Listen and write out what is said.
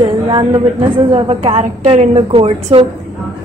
And the witnesses have a character in the court. So.